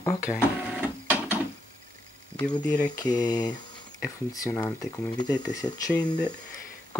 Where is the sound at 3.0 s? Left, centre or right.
Centre.